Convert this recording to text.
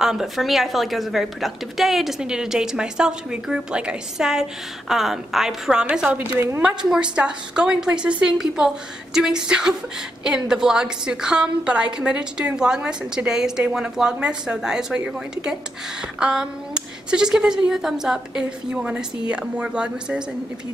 But for me, I felt like it was a very productive day. I just needed a day to myself to regroup, like I said. I promise I'll be doing much more stuff, going places, seeing people, doing stuff in the vlogs to come, but I committed to doing Vlogmas, and today is day one of Vlogmas, so that is what you're going to get. So just give this video a thumbs up if you want to see more Vlogmases, and if you